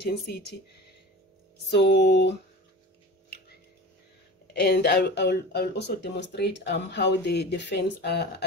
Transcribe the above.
Intensity. So, and I'll also demonstrate how the fans are.